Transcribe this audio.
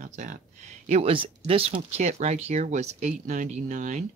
How's that? It was, this one kit right here was $8.99.